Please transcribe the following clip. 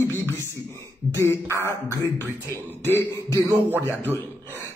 BBC, they are Great Britain. They know what they are doing.